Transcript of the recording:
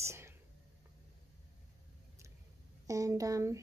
And